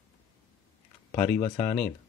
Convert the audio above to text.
පරිවසා නේද?